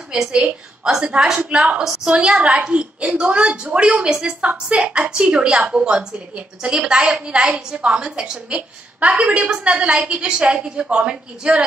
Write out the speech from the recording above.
में से और सिद्धार्थ शुक्ला और सोनिया राठी, इन दोनों जोड़ियों में से सबसे अच्छी जोड़ी आपको कौन सी लगी है? तो चलिए बताइए अपनी राय नीचे कमेंट सेक्शन में। बाकी वीडियो पसंद आए तो लाइक कीजिए, शेयर कीजिए, कमेंट कीजिए और।